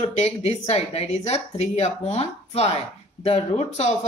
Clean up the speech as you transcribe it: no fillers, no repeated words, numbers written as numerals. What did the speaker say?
So take this side, that is a 3 upon 5. The roots of